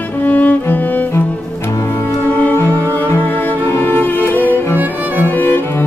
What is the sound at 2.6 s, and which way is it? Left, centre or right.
Music, left.